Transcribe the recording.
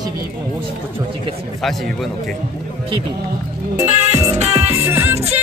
12분 59초 찍겠습니다. 42분 오케이. PB.